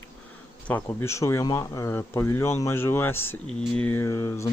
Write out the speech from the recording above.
Так, обійшов я павільйон майже весь і.